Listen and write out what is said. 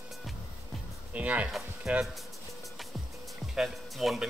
ง่ายๆครับแค่ วนเป็น